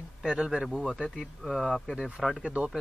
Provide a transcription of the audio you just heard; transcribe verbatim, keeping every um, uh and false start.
Panel में remove होते हैं, तीन आपके फ्रंट के दो।